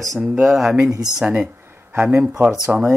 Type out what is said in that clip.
Əslində həmin hissəni, həmin parçanı.